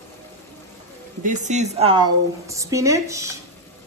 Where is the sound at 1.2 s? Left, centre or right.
Right.